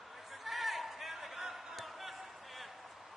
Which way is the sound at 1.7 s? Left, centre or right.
Centre.